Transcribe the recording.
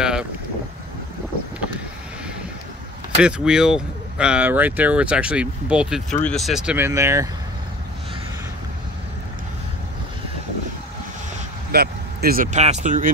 Fifth wheel right there where it's actually bolted through the system in there. That is a pass-through.